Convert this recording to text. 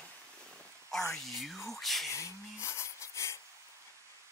Are you kidding me?